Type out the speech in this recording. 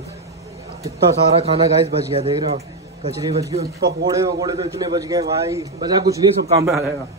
इतना सारा खाना गाइस बच गया, देख रहे हो, कचरी बच गई, पकौड़े वकौड़े तो इतने बच गए भाई। बचा कुछ नहीं, सब काम में आ जाएगा।